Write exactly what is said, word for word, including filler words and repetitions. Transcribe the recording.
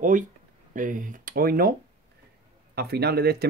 Hoy, eh, hoy no, a finales de este